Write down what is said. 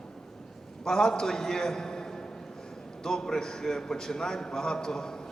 Багато є добрих починань, багато.